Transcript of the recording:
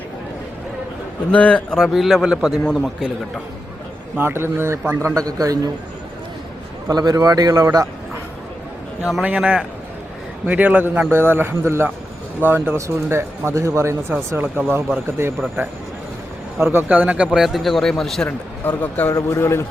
ഇന്ന് റബീഉൽ അവ്വൽ 13 മക്കയിൽ കേട്ടോ. നാട്ടിൽ ഇന്ന് 12ഒക്കെ കഴിഞ്ഞു. പല പരിപാടികളവിടെ നമ്മളിങ്ങനെ മീഡിയകളിലൊക്കെ കണ്ടു. ഏതായാലും അൽഹംദുലില്ലാ, അള്ളാഹുവിന്റെ റസൂലിന്റെ മദ്ഹ് പറയുന്ന സദസ്സുകളൊക്കെ അള്ളാഹു ബർക്കത്ത് ചെയ്യപ്പെടട്ടെ. അവർക്കൊക്കെ അതിനൊക്കെ പ്രയത്നിച്ച കുറേ മനുഷ്യരുണ്ട്. അവർക്കൊക്കെ അവരുടെ വീടുകളിൽ.